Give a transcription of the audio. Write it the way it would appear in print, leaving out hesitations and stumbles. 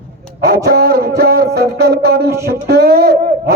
आचार, विचार, संकल्प आणि शुद्धी.